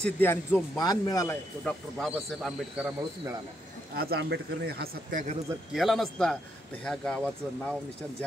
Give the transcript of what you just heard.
सिद्धी आणि जो मान मिळाला आहे तो डॉक्टर बाबासाहेब आंबेडकरांमुळेच मिळाला. आज आंबेडकरने हा सत्याग्रह जर केला नसता तर ह्या गावाचं नाव निशाण.